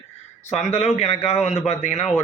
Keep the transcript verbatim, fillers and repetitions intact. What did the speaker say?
So அந்தளவுக்கு எனக்காக வந்து பார்த்தீங்கன்னா ஒரு.